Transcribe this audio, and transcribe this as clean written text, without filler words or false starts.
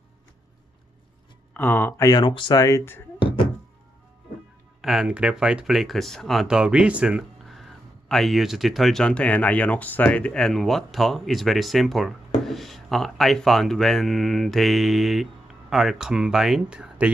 Iron oxide and graphite flakes. The reason I use detergent and iron oxide and water is very simple. I found when they are combined, they